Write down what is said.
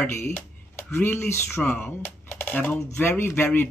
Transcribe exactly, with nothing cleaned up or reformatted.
Really strong এবং very very.